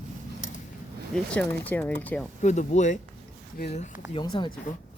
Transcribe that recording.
일체형, 일체형, 일체형. 그리고 너 뭐해? 왜 갑자기 영상을 찍어?